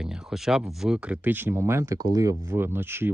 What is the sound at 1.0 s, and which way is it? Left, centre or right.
Speech, centre.